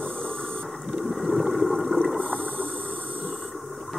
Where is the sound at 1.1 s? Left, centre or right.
Centre.